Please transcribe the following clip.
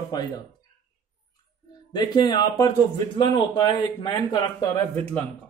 पाई जाती है। देखिए यहाँ पर जो विदलन होता है, एक मेन करैक्टर है विदलन का।